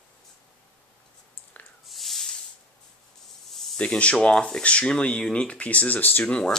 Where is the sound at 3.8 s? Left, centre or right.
Left.